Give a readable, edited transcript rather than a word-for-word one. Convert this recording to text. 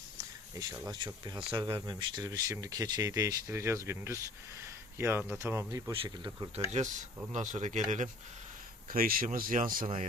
İnşallah çok bir hasar vermemiştir. Biz şimdi keçeyi değiştireceğiz gündüz. Yağını da tamamlayıp o şekilde kurtaracağız. Ondan sonra gelelim. Kayışımız yan sanayi.